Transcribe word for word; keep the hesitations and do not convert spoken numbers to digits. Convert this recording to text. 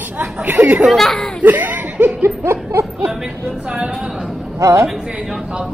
Lamig dun sa ano. Ha? Lamig sa inyo.